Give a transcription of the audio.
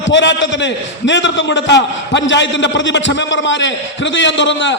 പോരാട്ടത്തിന് നേതൃത്വം കൊടുത്ത പഞ്ചായത്തിന്റെ പ്രതിപക്ഷ മെമ്പർമാരെ ഹൃദയം തുറന്ന്.